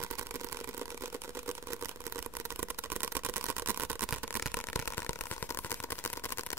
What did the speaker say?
(no speech)